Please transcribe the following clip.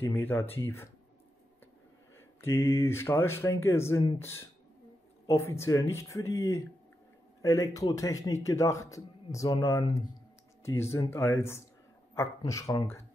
Tief. Die Stahlschränke sind offiziell nicht für die Elektrotechnik gedacht, sondern die sind als Aktenschrank.